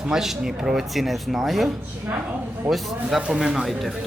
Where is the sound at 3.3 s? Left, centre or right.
Centre.